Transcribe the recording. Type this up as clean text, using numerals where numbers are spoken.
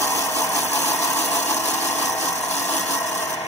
(no speech)